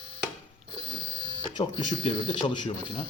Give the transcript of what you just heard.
Çok düşük devirde çalışıyor makine.